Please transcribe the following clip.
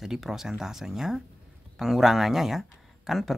Jadi prosentasenya, pengurangannya ya, kan.